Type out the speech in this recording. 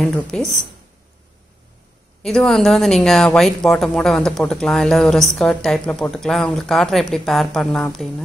Rupees. இதுவும் வந்து நீங்கள் ஒயிட் பாட்டமோட வந்து போட்டுக்கலாம், இல்லை ஒரு ஸ்கர்ட் டைப்பில் போட்டுக்கலாம். உங்களுக்கு காட்டுற எப்படி பேர் பண்ணலாம் அப்படின்னு.